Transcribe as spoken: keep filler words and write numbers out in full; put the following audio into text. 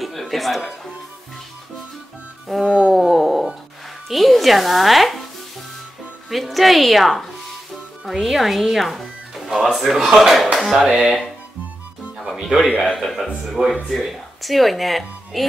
ベスト。おお、いいんじゃない？めっちゃいいやん。あ、いいやんいいやん。あ、すごいおしゃれ。やっぱ緑がやったらすごい強いな。強いね。いい。